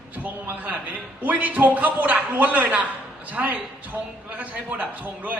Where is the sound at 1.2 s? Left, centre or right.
Right.